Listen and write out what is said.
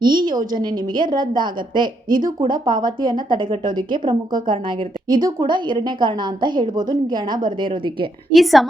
ಈ ಯೋಜನೆ ನಿಮಗೆ ರದ್ದಾಗತ್ತೆ. ಇದು ಕೂಡ ಪಾವತಿಯನ್ನ ತಡೆಗಟ್ಟೋದಕ್ಕೆ ಪ್ರಮುಖ ಕಾರಣ ಆಗಿರುತ್ತೆ. ಇದು ಕೂಡ ಎರಡನೇ ಕಾರಣ ಅಂತ ಹೇಳ್ಬೋದು ನಿಮ್ಗೆ ಹಣ ಬರದೇ ಇರೋದಕ್ಕೆ. ಈ.